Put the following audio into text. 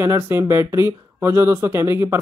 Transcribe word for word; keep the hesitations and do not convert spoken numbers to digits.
Scanner, same battery और जो दोस्तों कैमरे की।